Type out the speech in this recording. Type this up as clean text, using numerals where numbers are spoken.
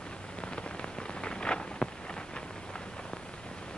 (no speech)